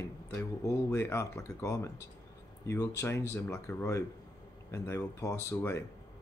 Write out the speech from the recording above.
They will all wear out like a garment. You will change them like a robe, and they will pass away.